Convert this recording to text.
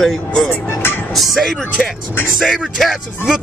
Sabercats. Sabercats is looking.